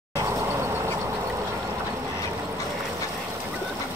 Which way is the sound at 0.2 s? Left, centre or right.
Right.